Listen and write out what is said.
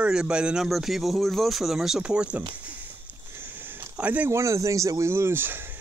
By the number of people who would vote for them or support them. I think one of the things that we lose